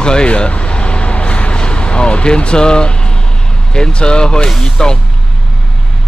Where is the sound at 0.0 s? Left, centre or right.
Left.